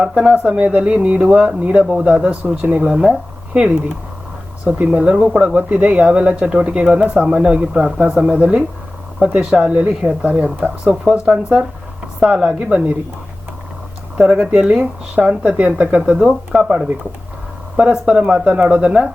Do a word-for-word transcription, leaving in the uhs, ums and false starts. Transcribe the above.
ಪ್ರಾರ್ಥನಾ ಸಮಯದಲ್ಲಿ ನೀಡುವ ನೀಡಬಹುದಾದ ಸೂಚನೆಗಳನ್ನು ಹೇಳಿರಿ. ಸೊ ನಿಮ್ಮೆಲ್ಲರಿಗೂ ಕೂಡ ಗೊತ್ತಿದೆ ಯಾವೆಲ್ಲ ಚಟುವಟಿಕೆಗಳನ್ನು ಸಾಮಾನ್ಯವಾಗಿ ಪ್ರಾರ್ಥನಾ ಸಮಯದಲ್ಲಿ ಮತ್ತು ಶಾಲೆಯಲ್ಲಿ ಹೇಳ್ತಾರೆ ಅಂತ. So first answer, ಸಾಲಾಗಿ ಬನ್ನಿರಿ. ತರಗತಿಯಲ್ಲಿ ಶಾಂತತೆ ಅಂತಕ್ಕಂಥದ್ದು ಕಾಪಾಡಬೇಕು. ಪರಸ್ಪರ ಮಾತನಾಡೋದನ್ನು.